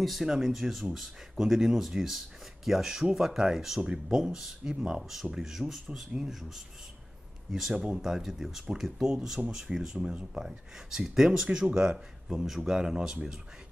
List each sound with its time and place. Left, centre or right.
0.0 s speech: centre
7.5 s speech: centre